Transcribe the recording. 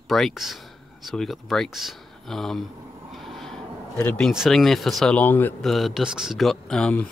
Brakes, so we got the brakes. It had been sitting there for so long that the discs had got